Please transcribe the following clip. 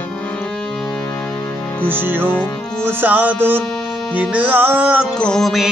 खुशियों को साधुन इन आँखों में।